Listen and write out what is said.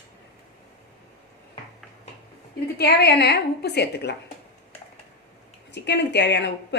இதுக்கு தேவையான உப்பு சேர்த்துக்கலாம். சிக்கனுக்கு தேவையான உப்பு.